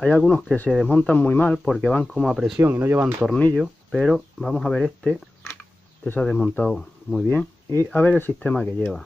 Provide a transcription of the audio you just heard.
Hay algunos que se desmontan muy mal porque van como a presión y no llevan tornillos, pero vamos a ver este. Este se ha desmontado muy bien. Y a ver el sistema que lleva.